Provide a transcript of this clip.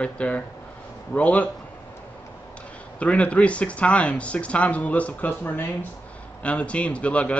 Right there. Roll it. 3 and a 3, 6 times. 6 times on the list of customer names and the teams. Good luck, guys.